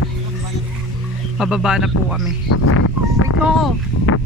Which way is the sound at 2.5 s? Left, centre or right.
Left.